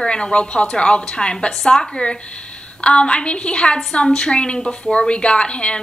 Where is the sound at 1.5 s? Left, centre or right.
Centre.